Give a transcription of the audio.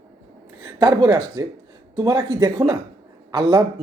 তারপরে আসছে, তোমরা কি দেখো না আল্লাহ?